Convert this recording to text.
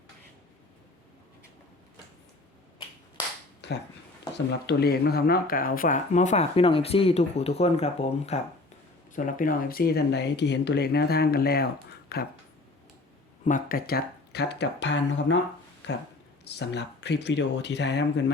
ครับสำหรับตัวเลขนะครับเนาะก็เอาฝากมาฝากพี่น้อง FC ทุกผู้ทุกคนครับผมครับ สำหรับพี่น้อง FC ท่านใดที่เห็นตัวเลขแนวทางกันแล้วครับ มักกะจัดคัดกับพานนะครับเนาะครับสำหรับคลิปวิดีโอที่ถ่ายทำขึ้นมา